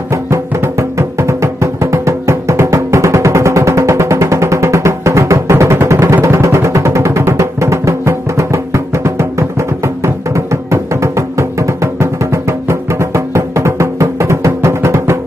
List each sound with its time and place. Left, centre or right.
0.1 s music: right